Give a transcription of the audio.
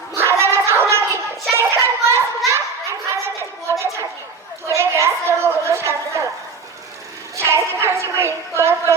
महाराजांना चाहू लागली. शाहिस्ते खान पळत सुटला आणि महाराजांनी त्याची बोटं छाटली. थोड्या वेळात सर्व गोंधळ शांत झाला. शाहिस्ते खानची बहीण पळत पळत.